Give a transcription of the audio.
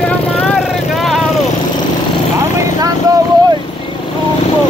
Amargado, caminando voy sin rumbo.